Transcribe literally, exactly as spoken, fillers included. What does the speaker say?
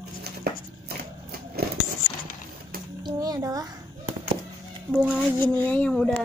Ini adalah bunga zinnia yang udah.